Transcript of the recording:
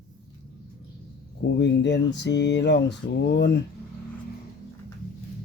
คู่วิ่งเด่น4รอง0